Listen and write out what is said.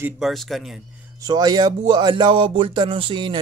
Bar skaniyan. So aya bo a allowable tano sii na